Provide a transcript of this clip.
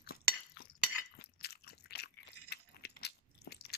(no speech)